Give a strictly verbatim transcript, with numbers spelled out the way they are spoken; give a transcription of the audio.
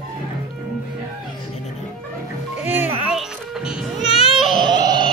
No, no, no.